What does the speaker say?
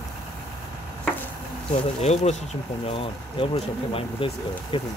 그래서 에어브러쉬 좀 보면 에어브러쉬 옆에 많이 묻어있을 거예요. 그래서.